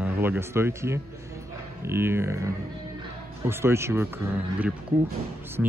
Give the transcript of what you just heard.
Влагостойкие и устойчивы к грибку.